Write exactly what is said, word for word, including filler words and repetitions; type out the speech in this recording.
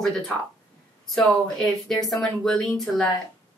the top. So if there's someone willing to let